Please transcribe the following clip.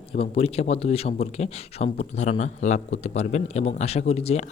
এবং পরীক্ষা পদ্ধতি সম্পর্কে সম্পূর্ণ ধারণা লাভ করতে পারবেন এবং আশা করি যে।